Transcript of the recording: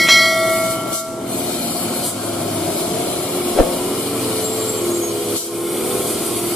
(no speech)